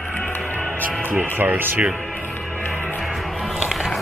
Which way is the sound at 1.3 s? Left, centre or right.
Right.